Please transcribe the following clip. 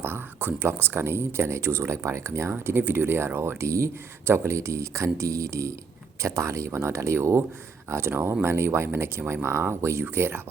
ပါခွန် Vlogs ကနေပြန်လည်ကြိုဆိုလိုက်ပါတယ်ခင်ဗျာ။ဒီနေ့ဗီဒီယိုလေးကတော့ဒီကျောက်ကလေးဒီခန်တီဒီဖြတ်သားလေးပေါ့နော်ဒါလေးကိုကျွန်တော်မန်လေးဝိုင်းမနက်ခင်းဝိုင်းမှာဝယ်ယူခဲ့တာ။